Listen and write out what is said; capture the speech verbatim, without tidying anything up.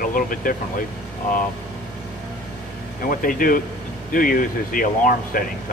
A little bit differently. Uh, and what they do, do use is the alarm settings.